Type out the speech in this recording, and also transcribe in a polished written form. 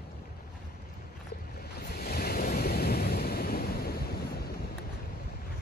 (no speech)